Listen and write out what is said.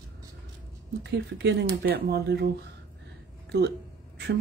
I keep forgetting about my little trim.